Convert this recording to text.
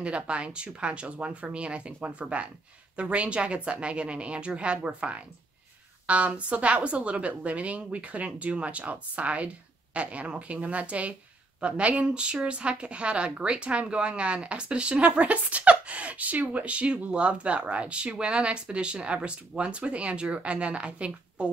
Ended up buying two ponchos, one for me and I think one for Ben. The rain jackets that Megan and Andrew had were fine. So that was a little bit limiting. We couldn't do much outside at Animal Kingdom that day. But Megan sure as heck had a great time going on Expedition Everest. She loved that ride. She went on Expedition Everest once with Andrew and then I think